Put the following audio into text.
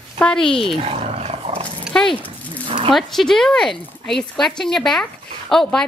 Buddy, hey, what you doing? Are you scratching your back? Oh, by